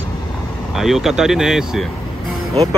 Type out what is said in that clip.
Aí o catarinense. Opa!